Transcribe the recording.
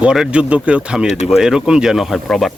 ঘরের যুদ্ধকেও থামিয়ে দিব, এরকম যেন হয় প্রবাদ।